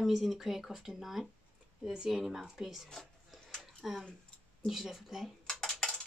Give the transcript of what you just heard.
I'm using the Cracroft in 9. It is the only mouthpiece you should ever play.